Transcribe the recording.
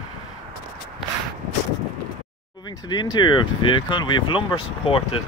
Moving to the interior of the vehicle, we have lumbar supported